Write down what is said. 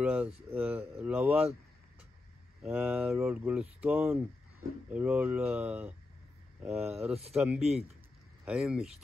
لوات، رول گلستان، رول رستم بیگ. هیمشت.